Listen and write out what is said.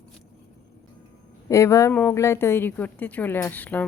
এবার মোগলাই তৈরি করতে চলে আসলাম।